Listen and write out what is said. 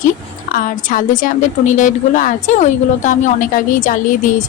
আর ছাদে যে আমাদের টুনি লাইটগুলো আছে ওইগুলো তো আমি অনেক আগেই জ্বালিয়ে দিয়েছি।